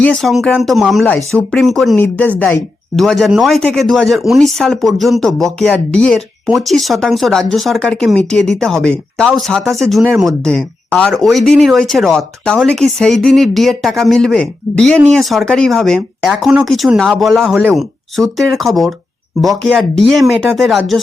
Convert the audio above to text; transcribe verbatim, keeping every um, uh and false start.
DA সংক্রান্ত মামলায় supreme court নির্দেশ দেয়, দু নয় থেকে দু হাজার উনিশ সাল পর্যন্ত বকেয়া ডিএর পঁচিশ শতাংশ রাজ্য সরকারকে মিটিয়ে দিতে হবে, তাও সাতাশে জুনের মধ্যে। আর ওই দিনই রয়েছে রথ। তাহলে কি সেই দিনই ডিএর টাকা মিলবে? ডিএ নিয়ে সরকারিভাবে এখনও কিছু না বলা হলেও সূত্রের খবর, বকেয়া ডিএ মেটাতে রাজ্য।